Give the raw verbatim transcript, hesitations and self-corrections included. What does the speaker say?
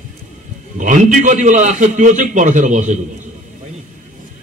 घन्टी कति बेला लाग्छ त्यो चाहिँ पर्खेर बसेको हुन्छ।